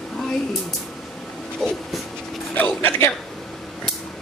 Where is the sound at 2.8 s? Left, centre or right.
Left.